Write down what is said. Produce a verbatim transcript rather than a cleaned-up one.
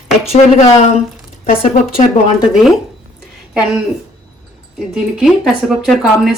యాక్చువల్గా పెసరపప్పు చారు బాగుంటుంది. అండ్ దీనికి పెసరపప్పు చారు కాంబినేషన్.